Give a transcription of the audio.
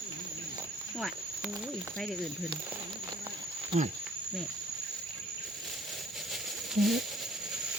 โอ้ย โอ้ย ไผได้เอิ้นเพิ่น นี่